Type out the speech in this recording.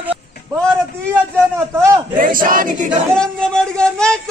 భారతీయ జనతా దేశానికి నరేంద్ర మోడీ గారి.